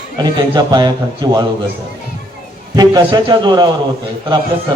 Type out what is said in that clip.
आणि त्यांच्या पायाखालची वाळू घसरली. हे कशाच्या जोरावर होत आहे? तर आपल्या.